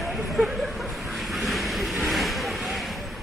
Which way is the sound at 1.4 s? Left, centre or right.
Centre.